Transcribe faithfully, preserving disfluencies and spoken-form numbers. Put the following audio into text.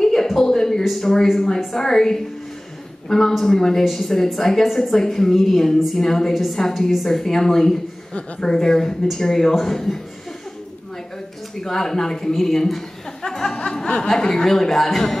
You get pulled into your stories. I'm like, sorry. My mom told me one day, she said, it's, I guess it's like comedians, you know, they just have to use their family for their material. I'm like, oh, just be glad I'm not a comedian. That could be really bad.